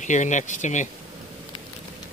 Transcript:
Here next to me.